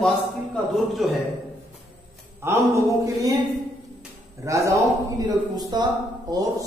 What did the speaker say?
Bastille का दुर्ग जो है आम लोगों के लिए राजाओं की निरंकुशता और